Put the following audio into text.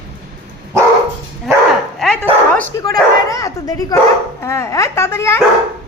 হ্যাঁ, এই তো সাহস কি করে হয় রে এত দেরি করে? হ্যাঁ, এই তাড়াতাড়ি আয়।